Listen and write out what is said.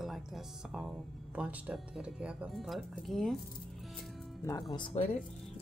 Like that's all bunched up there together, but again, I'm not gonna sweat it.